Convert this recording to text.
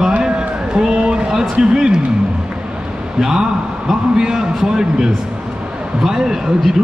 Und als Gewinn, ja, machen wir Folgendes. Weil die